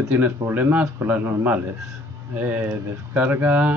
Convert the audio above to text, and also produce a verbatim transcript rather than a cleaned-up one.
Tienes problemas con las normales. Eh, descarga.